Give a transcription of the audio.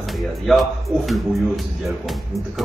الرياضية وفي البيوت ديالكم. نذكروا.